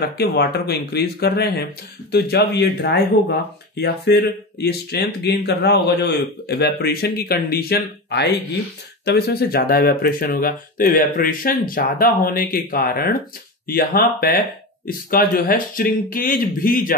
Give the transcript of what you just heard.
रख के वाटर को इंक्रीज कर रहे हैं, तो जब ये ड्राई होगा या फिर ये स्ट्रेंथ गेन कर रहा होगा, जो एवेपोरेशन की कंडीशन आएगी तब इसमें से ज्यादा एवेपोरेशन होगा। तो एवेपोरेशन ज्यादा होने के कारण यहाँ पे इसका जो है श्रिंकेज भी